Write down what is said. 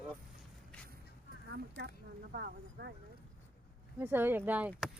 น้ำมันจับนะ น้าบ่าวอยากได้เลย ไม่เซออยากได้